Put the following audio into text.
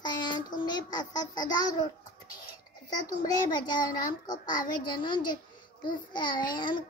तुमरे पासा सदा रोग तुमरे भजन राम को पावे, जन्म जन्म दुख आवे।